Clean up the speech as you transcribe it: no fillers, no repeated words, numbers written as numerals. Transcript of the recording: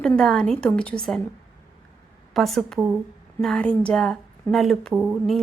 ఉంటుందా అని తొంగి చూశాను. పసుపు, నారింజ, నలుపు,